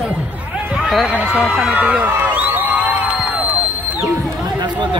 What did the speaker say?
Espérate, que no sé dónde está mi tío. That's what the